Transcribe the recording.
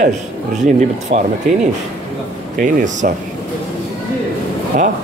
الرجلين اللي بالطفار ما كاينينش، كاينين الصافي. ها.